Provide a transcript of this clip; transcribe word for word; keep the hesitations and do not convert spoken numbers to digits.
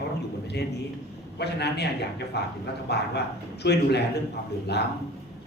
ต้องอยู่บนประเทศนี้ เพราะฉะนั้นเนี่ยอยากจะฝากถึงรัฐบาลว่าช่วยดูแลเรื่องความเหลื่อมล้ำ